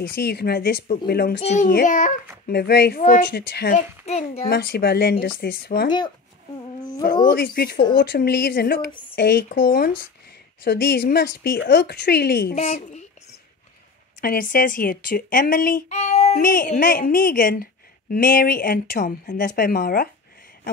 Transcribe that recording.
You see, you can write this book belongs to here. We're very fortunate to have Masiba lend us this one. Got all these beautiful autumn leaves, and look, acorns. So these must be oak tree leaves. And it says here to Emily, Megan, Mary and Tom. And that's by Mara.